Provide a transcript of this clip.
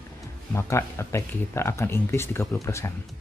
maka attack kita akan increase 30%.